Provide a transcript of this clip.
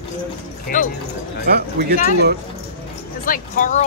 Canyon. We get to look. It's like Carl.